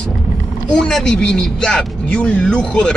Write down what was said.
Una divinidad y un lujo de